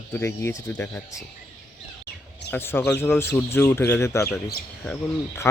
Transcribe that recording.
দূরে গিয়েছে একটু দেখাচ্ছি। আর সকাল সকাল সূর্য উঠে গেছে তাড়াতাড়ি। এখন।